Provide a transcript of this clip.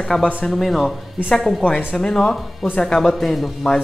Acaba sendo menor. E se a concorrência é menor, você acaba tendo mais